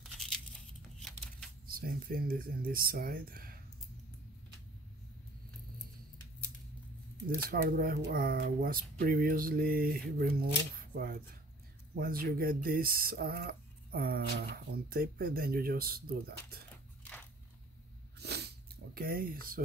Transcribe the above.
Same thing this in this side. This hard drive was previously removed, but once you get this untaped, then you just do that. Okay, so